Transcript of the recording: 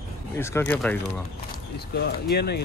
इसका क्या प्राइस होगा? इसका ये नहीं।